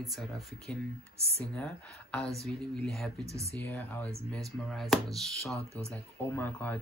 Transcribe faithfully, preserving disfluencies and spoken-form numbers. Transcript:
South African singer. I was really, really happy to see her. I was mesmerized. I was shocked. I was like, oh my god.